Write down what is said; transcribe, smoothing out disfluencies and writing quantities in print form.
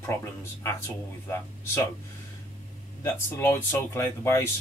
Problems at all with that. So that's the Lightcycle out the way.